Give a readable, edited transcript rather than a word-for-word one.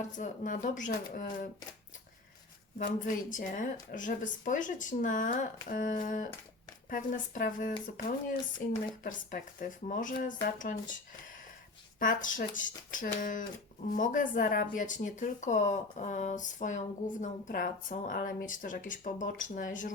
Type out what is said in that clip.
Bardzo na dobrze Wam wyjdzie, żeby spojrzeć na pewne sprawy zupełnie z innych perspektyw. Może zacząć patrzeć, czy mogę zarabiać nie tylko swoją główną pracą, ale mieć też jakieś poboczne źródła.